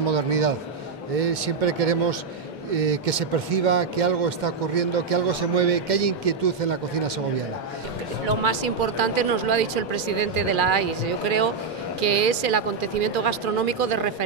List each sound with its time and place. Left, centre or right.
0.1 s a man's voice: right
8.3 s speech: right